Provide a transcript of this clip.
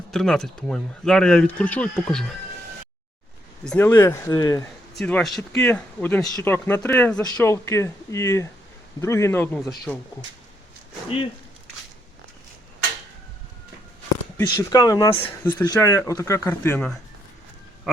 13, по-моєму. Зараз я відкручу і покажу. Зняли ці два щитки, один щиток на три защолки і другий на одну защолку. І під щитками в нас зустрічає отака картина.